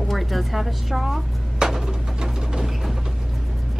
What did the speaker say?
Or it does have a straw.